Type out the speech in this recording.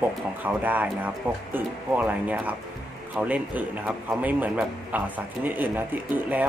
ปรกของเขาได้นะครับ พวกอึพวกอะไรเงี้ยครับเขาเล่นอึนะครับเขาไม่เหมือนแบบสัตว์ชนิดอื่นนะที่อึแล้